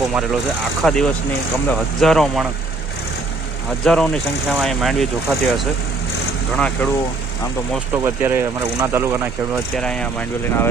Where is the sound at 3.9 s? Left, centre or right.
Centre.